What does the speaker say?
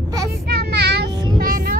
Das ist der Maus.